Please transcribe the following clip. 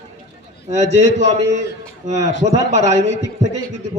যেহেতু আমি প্রধান বা রাজনৈতিক থেকেই কিন্তু।